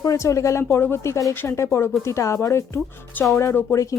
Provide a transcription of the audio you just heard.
পরে চলে গেলাম পরবর্তী কালেকশনটায়। পরবর্তীটা আবারও একটু চওড়ার ওপরে।